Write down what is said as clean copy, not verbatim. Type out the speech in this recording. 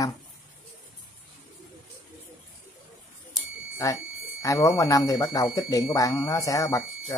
Đây, 24 qua 5 thì bắt đầu kích điện của bạn nó sẽ bật.